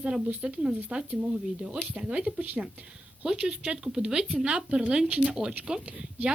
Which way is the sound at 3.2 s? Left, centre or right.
Centre.